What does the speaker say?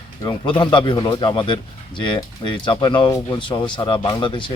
এবং প্রধান দাবি হলো যে আমাদের যে এই চাঁপাইনবাবগঞ্জ সহ সারা বাংলাদেশে।